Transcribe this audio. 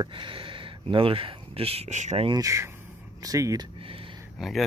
Another just strange seed. And I guess.